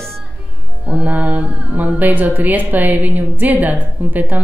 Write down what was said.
Un man beidzot ir iespēja viņu dziedāt, un pie tam.